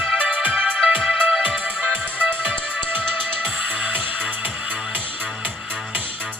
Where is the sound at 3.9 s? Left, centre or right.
Right.